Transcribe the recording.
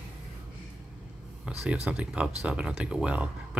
Let's see if something pops up. I don't think it will. But